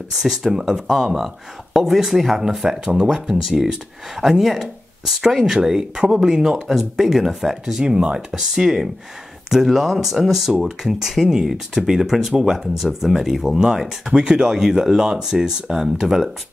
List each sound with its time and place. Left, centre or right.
0.2 s speech: centre